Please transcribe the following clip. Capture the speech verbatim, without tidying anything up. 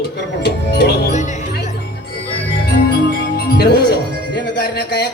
ಕರ್ಕೊಂಡು ಬಾ. ಒಳಗ್ ಹೋಗು. ಹೋಗು. ನಿನ್ನ ದಾರಿನ ಕಾಯಕ್.